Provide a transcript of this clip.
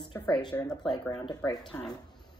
Mr. Frazier in the playground at break time.